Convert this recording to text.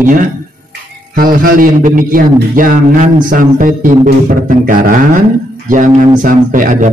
Hal-hal yang demikian jangan sampai timbul pertengkaran, jangan sampai ada.